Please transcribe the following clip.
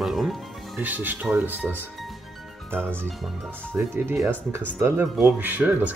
Mal um. Richtig toll ist das. Da sieht man das. Seht ihr die ersten Kristalle? Boah, wie schön. Das